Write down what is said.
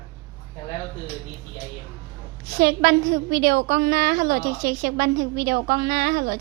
อย่างแรกก็คือ DCIM เช็คบันทึกวิดีโอกล้องหน้า ฮัลโหลเช็คเช็คเช็คบันทึกวิดีโอกล้องหน้า ฮัลโหล